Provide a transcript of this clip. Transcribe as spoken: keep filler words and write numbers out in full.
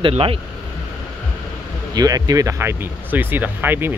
The light, you activate the high beam. So you see the high beam.